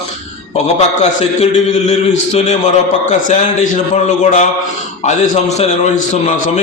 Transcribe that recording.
ఒక పక్క సెక్యూరిటీ విధులు నిర్వహిస్తూనే మరో పక్క శానిటేషన్ పనులు కూడా అదే సంస్థ నిర్వహిస్తున్న సమయం.